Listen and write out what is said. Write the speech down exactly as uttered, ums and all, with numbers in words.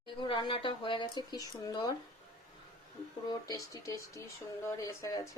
দেখুন রান্নাটা হয়ে গেছে, কি সুন্দর, পুরো টেস্টি টেস্টি সুন্দর এসে গেছে।